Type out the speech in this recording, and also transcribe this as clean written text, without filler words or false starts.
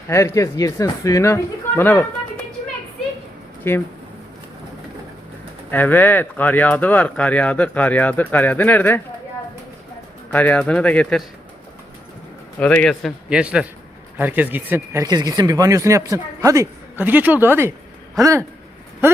Herkes girsin suyuna. Bana bak. Bir de kim eksik? Kim? Evet, kar yağdı var. Kar yağdı, kar yağdı, kar yağdı nerede? Kar yağdını da getir. O da gelsin. Gençler. Herkes gitsin. Herkes gitsin bir banyosunu yapsın. Hadi. Hadi geç oldu hadi. Hadi. Hadi.